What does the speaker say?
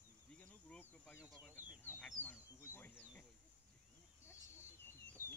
Diga no grupo que eu paguei um pacote de café. Não, vai tomar no cu, vou dizer, não vou.